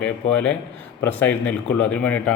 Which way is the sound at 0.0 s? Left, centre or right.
Centre.